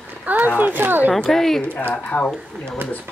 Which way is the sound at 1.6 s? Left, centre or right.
Left.